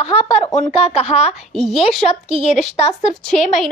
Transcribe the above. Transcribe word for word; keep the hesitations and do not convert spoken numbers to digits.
वहां पर उनका कहा ये शब्द कि ये रिश्ता सिर्फ छह महीनों।